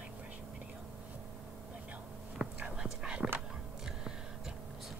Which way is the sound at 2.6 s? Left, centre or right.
Centre.